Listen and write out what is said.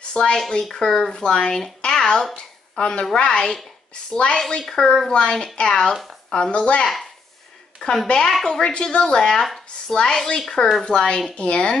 Slightly curved line out on the right, slightly curved line out on the left. Come back over to the left, slightly curved line in.